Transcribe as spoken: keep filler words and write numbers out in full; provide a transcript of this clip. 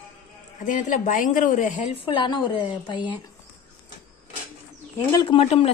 அதே நேரத்தில் பயங்கர ஒரு ஹெல்ப்ஃபுல்லான ஒரு பையன். எங்களுக்கு மட்டும் இல்லை.